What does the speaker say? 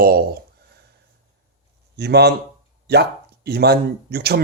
약 2만 6천.